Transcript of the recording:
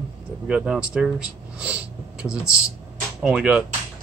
that we got downstairs, because it's only got